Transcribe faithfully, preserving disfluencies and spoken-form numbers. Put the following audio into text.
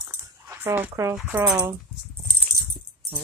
Crawl, crawl, crawl.